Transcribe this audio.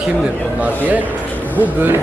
Kimdir bunlar diye. Bu bölge.